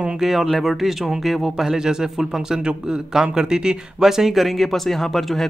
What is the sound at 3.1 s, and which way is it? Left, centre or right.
Speech, centre.